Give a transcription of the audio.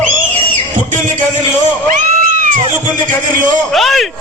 పుట్టింది కదిరిలో, చదువుకుంది కదిరిలో.